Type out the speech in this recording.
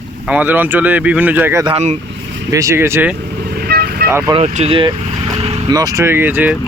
আমাদের অঞ্চলে বিভিন্ন জায়গায় ধান ভেসে গেছে, তারপরে হচ্ছে যে নষ্ট হয়ে গিয়েছে।